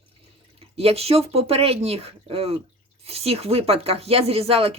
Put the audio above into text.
Якщо в попередніх всіх випадках я зрізала